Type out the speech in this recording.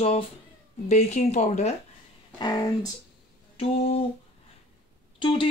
Of baking powder and 2